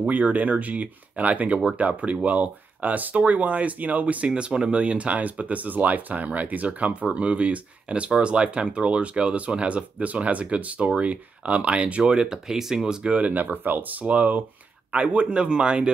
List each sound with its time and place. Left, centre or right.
0.1 s speech: right
4.5 s speech: right
12.0 s speech: centre
13.1 s speech: right
13.4 s speech: right